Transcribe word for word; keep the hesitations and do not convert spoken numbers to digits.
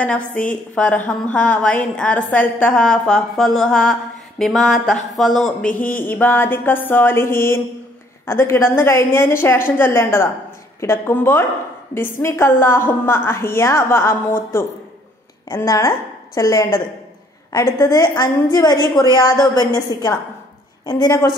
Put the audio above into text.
നഫ്സി ഫർഹംഹ വൈൻ അർസൽതഹ ഫഹ്ഫളുഹ ബിമാ തഹ്ഫളു ബിഹി ഇബാദിക സ്വാലിഹീൻ. അത് കിടന്നു കഴിഞ്ഞതിന് ശേഷം ചൊല്ലേണ്ടതാ. കിടക്കുമ്പോൾ ബിസ്മികല്ലാഹുമ്മ അഹിയ വ അമൂത്തു എന്നാണ് ചൊല്ലേണ്ടത്. അടുത്തത് അഞ്ച് വരി കുറയാതെ ഉപന്യസിക്കണം. എന്തിനെക്കുറിച്ച്?